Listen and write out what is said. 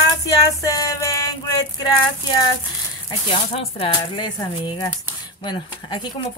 Gracias, Seven Great, gracias. Aquí vamos a mostrarles, amigas. Bueno, aquí como